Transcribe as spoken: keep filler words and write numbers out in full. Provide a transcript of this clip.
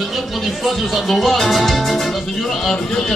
Señor Bonifacio Sandoval, la señora Argelia.